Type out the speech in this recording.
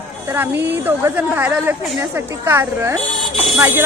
तर आम्ही दोघं जण बाहेर आलो फिरण्यासाठी, कारण माझी.